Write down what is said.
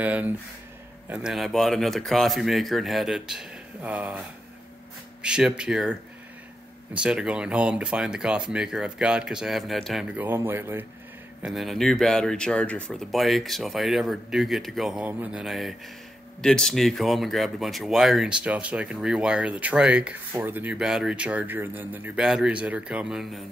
And then I bought another coffee maker and had it shipped here instead of going home to find the coffee maker I've got, because I haven't had time to go home lately. And then a new battery charger for the bike, so if I ever do get to go home. And then I did sneak home and grabbed a bunch of wiring stuff so I can rewire the trike for the new battery charger and then the new batteries that are coming.